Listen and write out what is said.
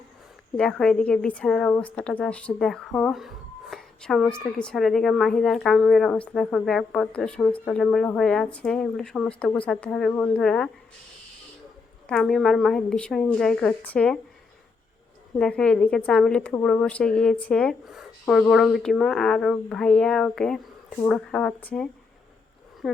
দেখো এদিকে বিছানার অবস্থাটা জাস্ট দেখো, সমস্ত কিছু। আর এদিকে মাহিদার কামিমের অবস্থা দেখো, ব্যাগপত্র সমস্ত এলোমেলো হয়ে আছে, এগুলো সমস্ত গোছাতে হবে বন্ধুরা। কামিম আর মাহিদ ভীষণ এনজয় করছে। দেখো এদিকে চামেলি থুবড়ো বসে গিয়েছে, ওর বড় বিটিমা আর ওর ভাইয়া ওকে থুবড়ো খাওয়াচ্ছে।